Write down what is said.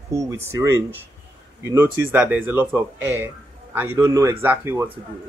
Pool with syringe, you notice that there's a lot of air and you don't know exactly what to do.